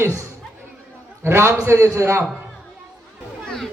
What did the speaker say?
রাম সেজেছে, রাম।